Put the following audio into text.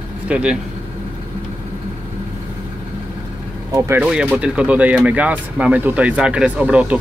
Wtedy operuje, bo tylko dodajemy gaz. Mamy tutaj zakres obrotów.